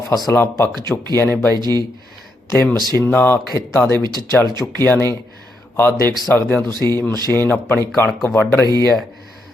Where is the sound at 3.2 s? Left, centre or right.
Left.